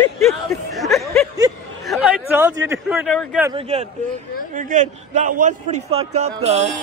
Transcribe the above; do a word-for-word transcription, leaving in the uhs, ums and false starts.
I told you, dude, we're, we're good, we're good. We're good. That was pretty fucked up, though.